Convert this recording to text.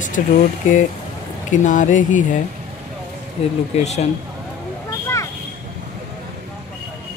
Road के किनारे ही है ये लोकेशन।